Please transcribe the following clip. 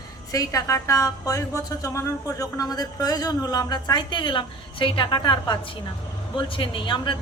সেই টাকাটা কয়েক বছর জমানোর পর যখন আমাদের প্রয়োজন হলো, আমরা চাইতে গেলাম, সেই টাকাটা আর পাচ্ছি না, বলছে নেই। আমরা।